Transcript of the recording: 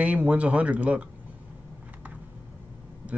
Name wins 100. Good luck.